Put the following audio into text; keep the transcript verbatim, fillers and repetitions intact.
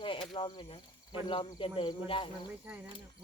ใช่แอดลอมเลยนะแอดลอมจะเดินไม่ได้ มันไม่ใช่นะนะ